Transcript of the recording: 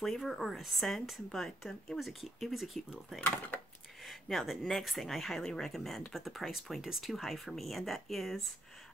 Flavor or a scent, but it was a cute little thing. Now the next thing I highly recommend, but the price point is too high for me, and that is